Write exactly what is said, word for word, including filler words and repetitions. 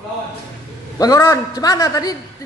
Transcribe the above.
Bang Goron, cemana tadi?